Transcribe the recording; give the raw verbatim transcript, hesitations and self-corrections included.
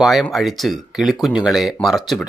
കുപ്പായം അഴിച്ച് കിളിക്കുഞ്ഞുങ്ങളെ മറച്ചുപിടിച്ചു.